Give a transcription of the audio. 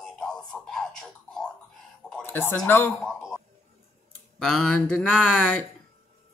For Patrick Clark. It's a no. Bond denied.